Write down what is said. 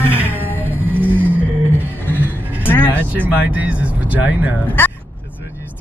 Snatch in my days is vagina. That's what used.